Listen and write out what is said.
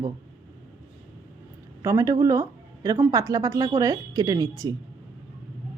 টমেটোগুলো এরকম পাতলা পাতলা করে কেটে নিচ্ছি।